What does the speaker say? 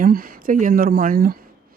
Це є нормально.